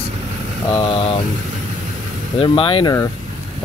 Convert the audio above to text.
They're minor.